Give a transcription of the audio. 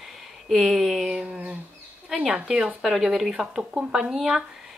E niente, io spero di avervi fatto compagnia.